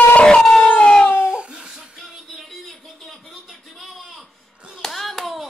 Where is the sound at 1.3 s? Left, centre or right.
Right.